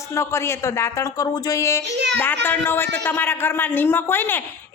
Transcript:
ન કરીએ તો દાંતણ કરવું જોઈએ. દાંતણ ન હોય તો તમારા ઘરમાં નિમક હોય ને.